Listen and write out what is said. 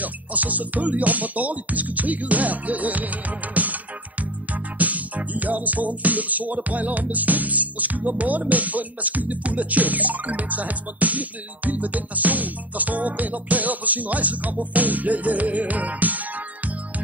Og så selvfølgelig om, hvor dårligt diskoteket er. Yeah. I hjørnet står en fyr med sorte briller og med slips og skyder månemænd på en maskine fuld af chips. Imens er hans blondine blevet vild med den person, der står og vender plader på sin rejsegrammofon. Yeah.